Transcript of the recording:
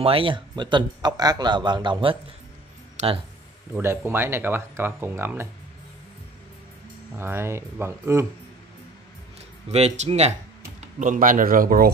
Máy nha, mới tinh, ốc ác là vàng đồng hết. Đây, đồ đẹp của máy này các bác cùng ngắm này. Đấy, vàng ươm. V9000 Dolphin R Pro.